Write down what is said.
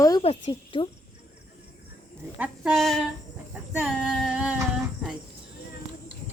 ভয় পাচ্ছি একটু। বাচ্চা বাচ্চা।